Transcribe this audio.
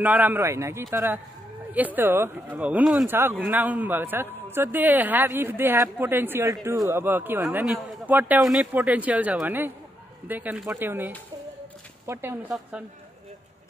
नराम्रो होइन कि, तर यस्तो हो, अब हुनुहुन्छ, घुम्न आउनुभएको छ, so they have, if they have potential to, अब के भन्छ नि, पट्याउने पोटेन्सियल छ भने they can पट्याउनु सक्छन्।